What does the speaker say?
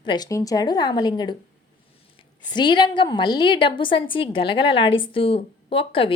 ప్రశ్నించాడు రామలింగడు. శ్రీరంగం మళ్ళీ డబ్బు సంచి గలగలలాడిస్తూ ఒక్క